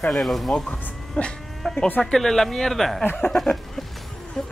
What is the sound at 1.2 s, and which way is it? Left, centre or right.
Sheep, left.